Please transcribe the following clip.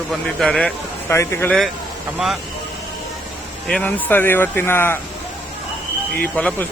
ಬಂದಿದ್ದಾರೆ. ಸಾಹಿತಿಗಳೇ, ಅಮ್ಮ, ಏನ್ ಅನಿಸ್ತಾ ಇದೆ ಇವತ್ತಿನ ಈ ಫಲಪುಷ್ಪ?